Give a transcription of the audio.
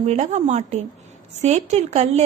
விலக மாட்டேன். சேற்றில் கல்.